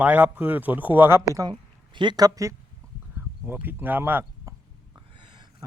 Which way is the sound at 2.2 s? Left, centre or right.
Right.